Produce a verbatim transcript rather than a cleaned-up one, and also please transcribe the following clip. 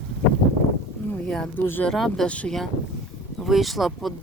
Ну, я дуже рада, що я вийшла по.